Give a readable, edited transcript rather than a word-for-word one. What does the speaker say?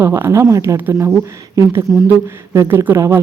అలా మాట్లాడుతున్నావు? ఇంతకుముందు దగ్గరకు రావాలి.